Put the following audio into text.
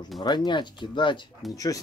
Ронять, кидать, ничего с